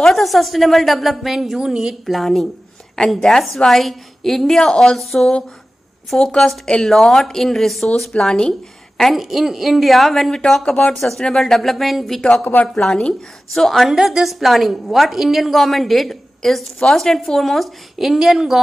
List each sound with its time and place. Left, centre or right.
0.0 s a woman's voice: centre
2.0 s a woman's voice: centre
6.1 s a woman's voice: centre
12.2 s a woman's voice: centre
13.6 s a woman's voice: centre
13.8 s a woman's voice: centre